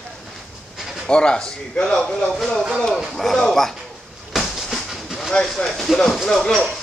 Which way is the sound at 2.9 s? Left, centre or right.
Centre.